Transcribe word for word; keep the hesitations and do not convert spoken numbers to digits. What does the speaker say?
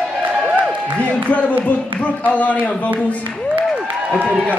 The incredible Brooke Alani on vocals. Okay, we got.